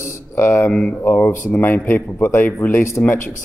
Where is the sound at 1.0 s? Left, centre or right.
Left.